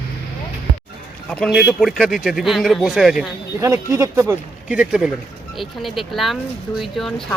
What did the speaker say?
আপনার মেয়ে তো পরীক্ষা দিচ্ছে, দীর্ঘদিন ধরে বসে আছে, এখানে কি দেখতে পেলেন? এখানে দেখলাম দুইজন।